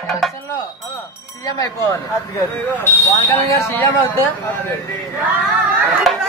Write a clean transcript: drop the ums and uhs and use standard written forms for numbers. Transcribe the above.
Election లో CM అయిపోవాలి. పవన్ కళ్యాణ్ గారు సీఎం అవుతే.